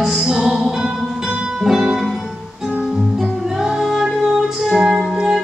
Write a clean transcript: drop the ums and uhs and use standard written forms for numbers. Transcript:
La noche.